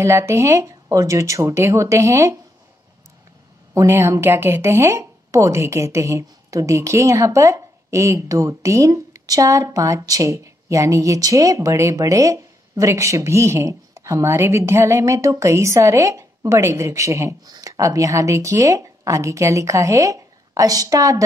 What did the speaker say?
कहलाते हैं और जो छोटे होते हैं उन्हें हम क्या कहते हैं? पौधे कहते हैं। तो देखिए यहाँ पर 1 2 3 4 5 6, यानी ये 6 बड़े बड़े वृक्ष भी हैं। हमारे विद्यालय में तो कई सारे बड़े वृक्ष हैं। अब यहाँ देखिए आगे क्या लिखा है, अष्टादश।